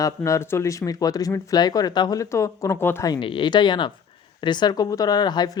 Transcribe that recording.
আপনার 40 minute 35 minute fly করে, তাহলে তো কোনো কথাই নেই, এইটাই এনাফ। রেসার কবুতর আর হাই।